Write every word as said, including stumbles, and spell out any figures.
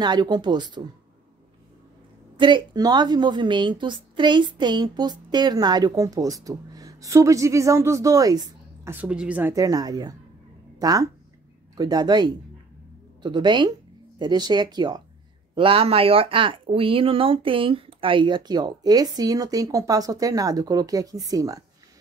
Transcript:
Binário composto. Tre- nove movimentos, três tempos, ternário composto. Subdivisão dos dois. A subdivisão é ternária, tá? Cuidado aí. Tudo bem? Até deixei aqui, ó. Lá maior... Ah, o hino não tem... Aí, aqui, ó. Esse hino tem compasso alternado. Eu coloquei aqui em cima.